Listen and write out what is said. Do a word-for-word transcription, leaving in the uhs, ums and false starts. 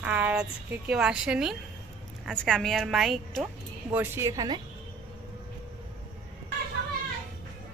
আর আজকে কেউ আসেনি, আজকে আমি আর মাই একটু বসি এখানে।